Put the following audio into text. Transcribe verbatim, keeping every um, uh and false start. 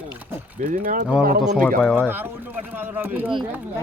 আমার মতো সময় পায় হয়।